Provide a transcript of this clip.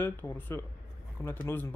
To'g'risi, akkumulyatorni o'zini.